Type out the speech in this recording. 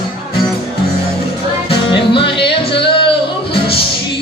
And my angel, she.